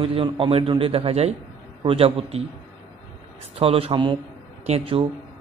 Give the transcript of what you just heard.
যেমন অমেরুদণ্ডী দেখা যায় প্রজাপতি, স্থল শামুক, কেঁচো।